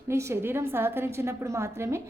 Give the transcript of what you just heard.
నీ శరీరం సహకరించినప్పుడు మాత్రమే.